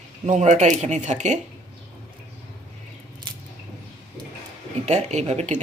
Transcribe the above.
নোংরাটা এখানেই থাকে, এটা এইভাবে টেনে।